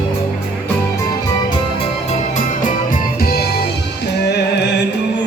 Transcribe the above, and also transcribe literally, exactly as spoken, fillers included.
แต่